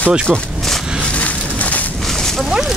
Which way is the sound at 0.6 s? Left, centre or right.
Centre.